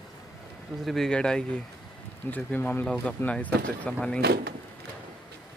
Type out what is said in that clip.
दूसरी ब्रिगेड आएगी, जो भी मामला होगा अपना हिसाब से संभालेंगे।